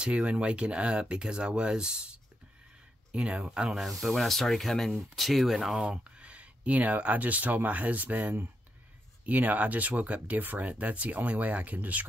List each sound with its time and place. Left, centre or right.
0.0 s speech: centre